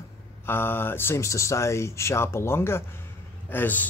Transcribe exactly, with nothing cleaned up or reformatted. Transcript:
Uh, it seems to stay sharper longer as